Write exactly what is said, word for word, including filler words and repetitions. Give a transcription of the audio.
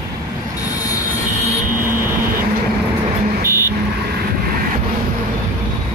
(no speech)